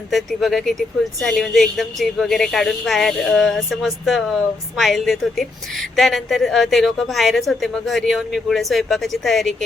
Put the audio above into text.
नंतर ती बघा किती खुश झाली, म्हणजे एकदम जीभ वगैरे काढून बाहेर असं मस्त स्माईल देत होती. त्यानंतर ते लोक बाहेरच होते. मग घरी येऊन मी पुढे स्वयंपाकाची तयारी केली.